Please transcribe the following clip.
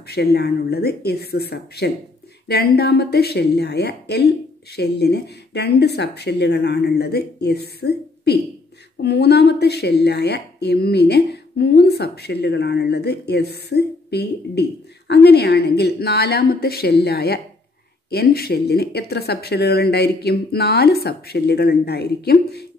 ഷെല്ലാണുള്ളത്, S sub shell. രണ്ടാമത്തെ ഷെല്ലായ L ഷെല്ലിന് രണ്ട് sub ഷെല്ലുകളാണുള്ളത്, S P. മൂന്നാമത്തെ ഷെല്ലായ എമ്മിന് മൂന്ന് സബ് ഷെല്ലുകളാണുള്ളത്, S P D. അങ്ങനെയാണെങ്കിൽ നാലാമത്തെ ഷെല്ലായ എൻ ഷെല്ലിന് എത്ര സബ് ഷെല്ലുകൾ ഉണ്ടായിരിക്കും? നാല് സബ് ഷെല്ലുകൾ ഉണ്ടായിരിക്കും.